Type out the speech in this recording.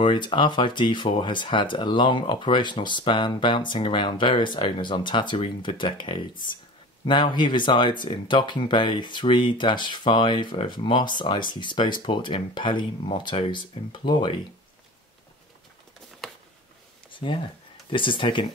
R5-D4 has had a long operational span, bouncing around various owners on Tatooine for decades. Now he resides in Docking Bay 3-5 of Mos Eisley Spaceport in Peli Motto's employ. So yeah, this has taken